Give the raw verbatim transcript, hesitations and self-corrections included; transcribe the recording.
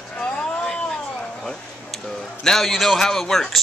Oh. What? The Now you know how it works.